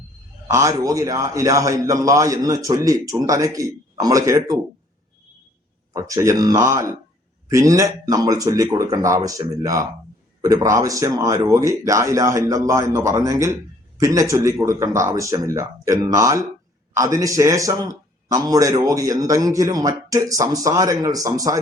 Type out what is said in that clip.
ആ രോഗി ലാ ഇലാഹ ഇല്ലല്ലാ എന്ന് ചൊല്ലി ചുണ്ടനക്കി നമ്മൾ കേട്ടു. പക്ഷെ എന്നാൽ പിന്നെ നമ്മൾ ചൊല്ലിക്കൊടുക്കേണ്ട ആവശ്യമില്ല. ഒരു പ്രാവശ്യം ആ രോഗി ലാ ഇലാഹ ഇല്ലല്ലാ എന്ന് പറഞ്ഞെങ്കിൽ പിന്നെ ചൊല്ലിക്കൊടുക്കേണ്ട ആവശ്യമില്ല. എന്നാൽ അതിനുശേഷം നമ്മുടെ രോഗി എന്തെങ്കിലും മറ്റ് സംസാരങ്ങൾ.